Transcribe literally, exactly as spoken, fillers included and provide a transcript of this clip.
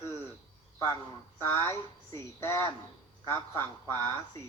คือฝั่งซ้าย สี่ แต้มครับ ฝั่งขวา สี่